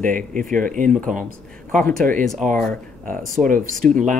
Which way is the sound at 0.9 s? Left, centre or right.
Centre.